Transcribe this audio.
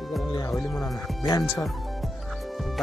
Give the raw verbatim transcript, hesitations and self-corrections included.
त्यही कारणले यहाँ होली मनाउन ब्यान छ।